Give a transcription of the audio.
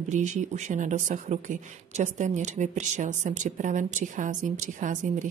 Blíží, už je na dosah ruky. Čas téměř vypršel, jsem připraven, přicházím, přicházím rychle.